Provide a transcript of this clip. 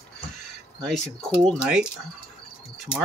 Nice and cool night. Tomorrow.